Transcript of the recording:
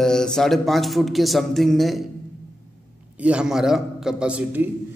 5.5 foot के something में ये हमारा कैपेसिटी।